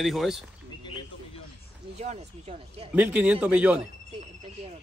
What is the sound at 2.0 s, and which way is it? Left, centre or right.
Speech, right.